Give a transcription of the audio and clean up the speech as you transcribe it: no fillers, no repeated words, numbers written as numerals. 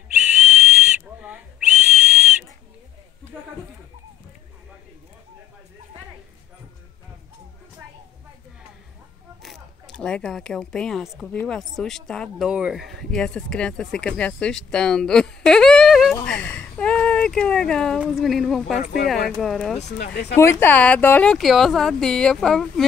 Legal, aqui é um penhasco, viu? Assustador. E essas crianças ficam me assustando. Ai, que legal. Os meninos vão passear agora, ó. Cuidado, olha que ousadia pra me